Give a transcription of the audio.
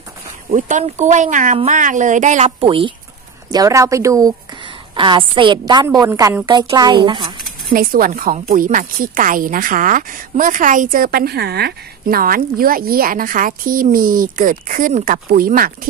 อุ้ยต้นกล้วยงามมากเลยได้รับปุ๋ย เดี๋ยวเราไปดู เศษด้านบนกันใกล้ๆนะคะ ในส่วนของปุ๋ยหมักขี้ไก่นะคะ เมื่อใครเจอปัญหาหนอนยั่วเยี้ยนะคะ ที่มีเกิดขึ้นกับปุ๋ยหมัก